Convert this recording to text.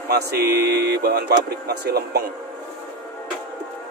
Masih bawaan pabrik, masih lempeng.